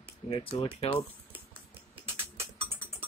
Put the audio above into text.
You know, to look help.